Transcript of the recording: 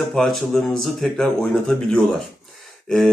Parçalarınızı tekrar oynatabiliyorlar.